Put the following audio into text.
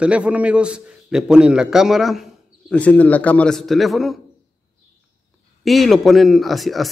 teléfono, amigos, le ponen la cámara, encienden la cámara de su teléfono y lo ponen hacia